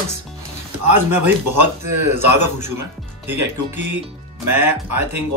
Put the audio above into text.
आज मैं भाई बहुत ज़्यादा खुश हूँ मैं, ठीक है, क्योंकि मैं I think.